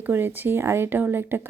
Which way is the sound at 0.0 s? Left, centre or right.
Right.